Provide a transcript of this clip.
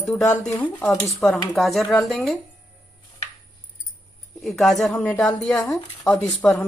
कद्दू डाल दी हूँ। अब इस पर हम गाजर डाल देंगे। ये गाजर हमने डाल दिया है। अब इस पर हम